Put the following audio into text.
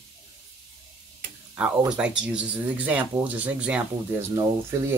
I always like to use this as an example. Just an example. There's no affiliation.